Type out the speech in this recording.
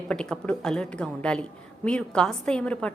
ఎప్పటికప్పుడు అలర్ట్గా ఉండాలి. మీరు కాస్త ఏమరపాటు.